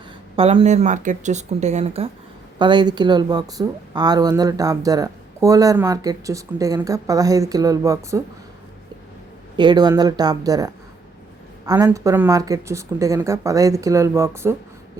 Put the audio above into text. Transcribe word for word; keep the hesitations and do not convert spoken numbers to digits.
Palamaner market చూసుకుంటే కనుక పదహైదు కిలోల బాక్సు ఆరు వందల టాప్ ధర. కోలార్ మార్కెట్ చూసుకుంటే కనుక పదహైదు కిలోల బాక్సు ఏడు వందల టాప్ ధర. అనంతపురం మార్కెట్ చూసుకుంటే కనుక పదహైదు కిలోల బాక్సు.